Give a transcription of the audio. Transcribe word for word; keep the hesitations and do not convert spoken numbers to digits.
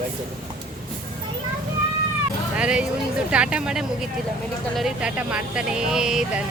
ಅರೆ, ಇವಂದು ಟಾಟಾ ಮಾಡೇ ಮುಗೀತಿಲ್ಲ. ಮೆಡಿಕಲ್ ಅವ್ರಿಗೆ ಟಾಟಾ ಮಾಡ್ತಾನೇ ಇದ್ದಾನೆ.